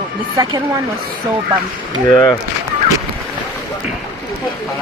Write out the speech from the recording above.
The second one was so bumpy. Yeah.